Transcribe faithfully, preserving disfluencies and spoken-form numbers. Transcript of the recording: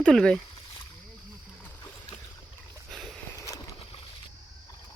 তুলবে।